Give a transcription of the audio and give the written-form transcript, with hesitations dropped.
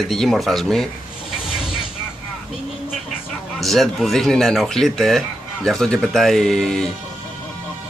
Εξαιρετικοί μορφασμοί. Zed που δείχνει να ενοχλείται, γι' αυτό και πετάει.